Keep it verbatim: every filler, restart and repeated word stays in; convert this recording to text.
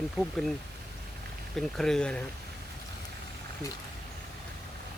เป็นพุ่มเป็น เป็นเครือนะครับ นี่